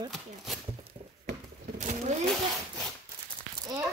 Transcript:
Yeah. What is it?